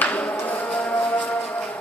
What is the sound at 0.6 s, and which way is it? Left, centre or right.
Music, centre.